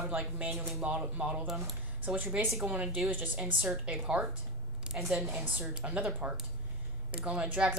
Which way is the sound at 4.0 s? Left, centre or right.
Centre.